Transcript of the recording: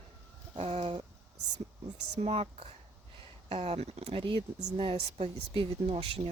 Смак, різне співвідношення.